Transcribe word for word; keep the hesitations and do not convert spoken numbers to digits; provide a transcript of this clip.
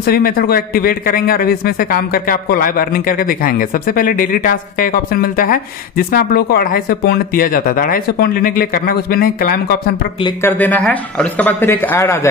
सभी मेथड को एक्टिवेट करेंगे और अभी इसमें से काम करके आपको लाइव अर्निंग करके दिखाएंगे। सबसे पहले डेली टास्क का एक ऑप्शन मिलता है जिसमें आप लोगों को अढ़ाई सौ पॉइंट दिया जाता है। अढ़ाई सौ पॉइंट लेने के लिए करना कुछ भी नहीं, क्लाइम का ऑप्शन पर क्लिक कर देना है और उसके बाद फिर एक ऐड आ जाएगा।